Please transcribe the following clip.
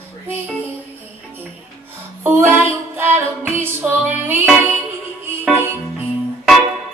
Me. Why you gotta be so mean?